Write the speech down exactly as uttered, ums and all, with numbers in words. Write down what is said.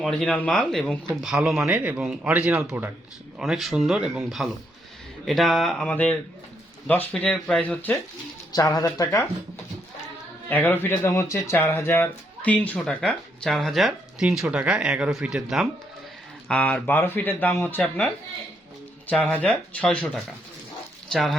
Original মাল এবং খুব ভালো মানের এবং অরিজিনাল প্রোডাক্ট, অনেক সুন্দর এবং ভালো। এটা আমাদের দশ ফিটের প্রাইস হচ্ছে চার হাজার টাকা, এগারো ফিটের দাম হচ্ছে চার হাজার তিনশো টাকা, চার হাজার তিনশো টাকা এগারো ফিটের দাম। আর বারো ফিটের দাম হচ্ছে আপনার চার হাজার ছয়শো টাকা, চার।